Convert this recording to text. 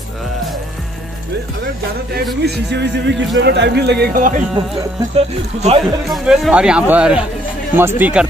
अगर ज्यादा टाइट होगी शीशे वीशे भी गिरने में टाइम नहीं लगेगा भाई। और यहाँ पर मस्ती कर।